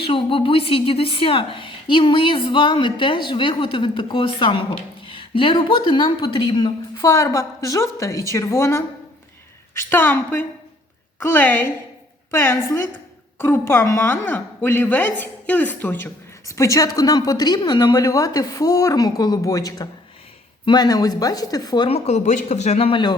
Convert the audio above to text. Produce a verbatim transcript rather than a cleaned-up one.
У бабусі і дідуся. І ми з вами теж виготовимо такого самого. Для роботи нам потрібно фарба жовта і червона, штампи, клей, пензлик, крупа манна, олівець і листочок. Спочатку нам потрібно намалювати форму колобочка. У мене ось, бачите, форма колобочка вже намальована.